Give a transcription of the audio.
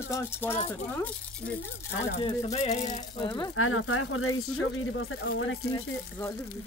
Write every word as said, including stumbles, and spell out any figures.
الان تا خورده یه شوقی باسر آوانه که میشه.